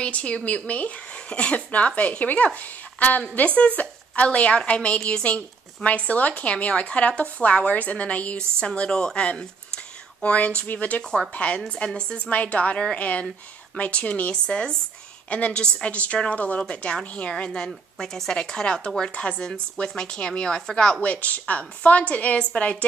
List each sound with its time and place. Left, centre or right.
0.0 s a woman's voice: left
8.4 s a woman's voice: centre
17.9 s a woman's voice: centre
21.0 s a woman's voice: left